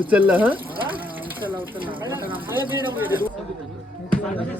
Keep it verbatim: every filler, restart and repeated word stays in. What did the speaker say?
उचलला हा. उचलला उचलला.